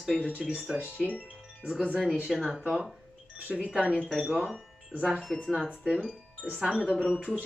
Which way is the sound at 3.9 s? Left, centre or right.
Left.